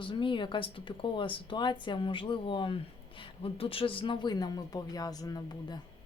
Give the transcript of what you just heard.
Розумію, якась тупікова ситуація, можливо, тут щось з новинами пов'язане буде.